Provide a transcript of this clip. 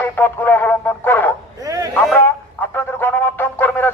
এই পথগুলো অবলম্বন করব। আমরা আপনাদের গণমাধ্যম কর্মীরা।